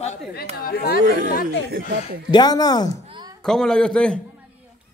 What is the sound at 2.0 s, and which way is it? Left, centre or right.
Speech, centre.